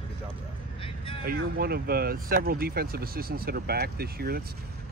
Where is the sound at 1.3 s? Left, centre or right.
Right.